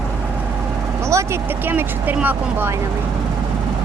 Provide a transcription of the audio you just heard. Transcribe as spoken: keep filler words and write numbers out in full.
Молотять такими чотирма комбайнами.